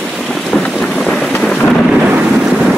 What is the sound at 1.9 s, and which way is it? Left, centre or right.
Boat, centre.